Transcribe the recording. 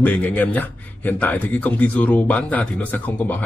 Bền anh em nhé. Hiện tại thì cái công ty Zoro bán ra thì nó sẽ không có bảo hành.